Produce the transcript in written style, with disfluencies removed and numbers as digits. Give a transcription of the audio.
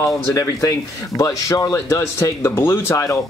Rollins and everything, but Charlotte does take the blue title.